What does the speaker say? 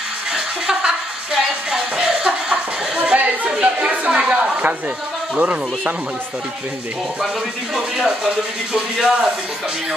Io sono negato. Case, loro non lo sanno ma li sto riprendendo. Oh, quando vi dico via, tipo cammino.